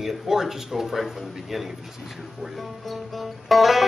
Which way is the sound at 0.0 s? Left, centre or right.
Centre.